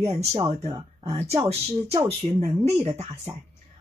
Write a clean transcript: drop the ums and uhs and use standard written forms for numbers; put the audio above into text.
院校的教师教学能力的大赛。